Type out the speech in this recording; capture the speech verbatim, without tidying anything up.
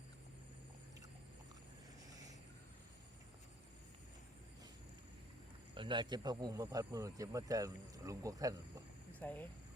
อันนายเก็บผักบุ้งมาพัดมือเก็บมาแต่หลุมกกท่านบ่ ใส่